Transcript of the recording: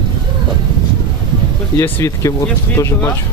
Є свідки, от теж бачу.